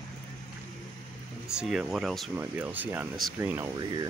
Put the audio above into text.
Let's see what else we might be able to see on this screen over here.